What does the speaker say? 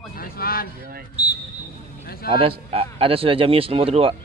Ada sudah Jamius nombor 2.